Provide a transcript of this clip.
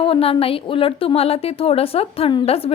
होणार नाही, उलट तुम्हाला ते थोडंसं थंडच.